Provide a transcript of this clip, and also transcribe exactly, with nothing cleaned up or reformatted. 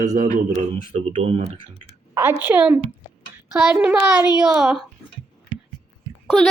Biraz daha dolduralım usta, bu dolmadı çünkü. Açım. Karnım ağrıyor.